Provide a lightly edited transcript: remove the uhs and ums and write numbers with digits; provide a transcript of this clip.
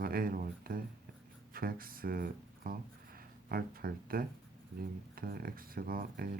A로 갈 때 fx가 알파일 때 limit x가 a.